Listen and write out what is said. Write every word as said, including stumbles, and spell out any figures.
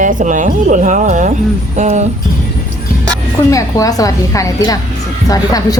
สมัยรุ่นเฮาอะเออ คุณแม่ครัวสวัสดีค่ะเนี่ยติล่ะสวัสดีค่ะผู้ชม.